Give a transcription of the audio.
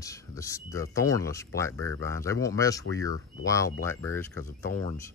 The thornless blackberry vines. They won't mess with your wild blackberries because the thorns.